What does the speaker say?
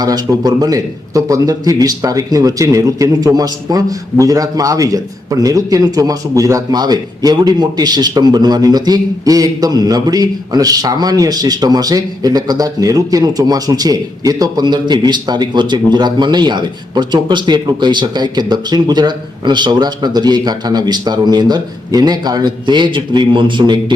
મહારાષ્ટ્ર ઉપર બને તો 15થી 20 તારીખની વચ્ચે નૈઋત્યનું ચોમાસું પણ ગુજરાતમાં આવી જાય. પણ નૈઋત્યનું ચોમાસું ગુજરાતમાં આવે એવડી મોટી સિસ્ટમ બનવાની નથી, એ એકદમ નબળી અને સામાન્ય સિસ્ટમ હશે. એટલે કદાચ નૈઋત્યનું ચોમાસું છે એ તો 15થી 20 તારીખ વચ્ચે ગુજરાતમાં નહીં આવે, પણ ચોક્કસથી એટલું કહી શકાય કે દક્ષિણ ગુજરાત અને સૌરાષ્ટ્રના દરિયાઈ કાંઠાના વિસ્તારોની અંદર એને કારણે તેજ પ્રી મોન્સૂન.